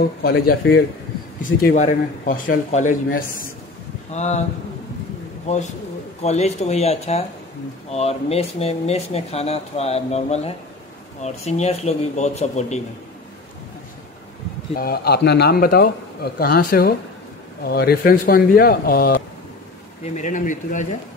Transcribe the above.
College या फिर किसी के बारे में, hostel, college, mess? हाँ, कॉलेज तो भैया अच्छा है और मेस में खाना थोड़ा नॉर्मल है और सीनियर्स लोग भी बहुत सपोर्टिव हैं। अपना नाम बताओ, कहाँ से हो और रेफरेंस कौन दिया? और ये मेरा नाम ऋतुराज है।